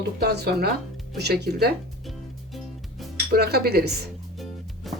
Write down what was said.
Olduktan sonra bu şekilde bırakabiliriz.